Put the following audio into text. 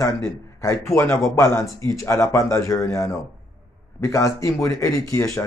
Because two of you go balance each other upon the journey, you know. Because him with the education.